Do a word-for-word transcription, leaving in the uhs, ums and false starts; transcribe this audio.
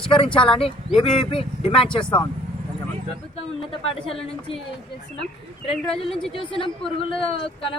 పరిష్కరించాలని ABVP demand చేస్తూ ఉంది. ధన్యవాదాలు. ప్రభుత్వం ఉన్నత పాఠశాల నుంచి చేస్తున్నాం. రెండు రోజుల నుంచి చూస్తున్నాం, పురుగులు కన.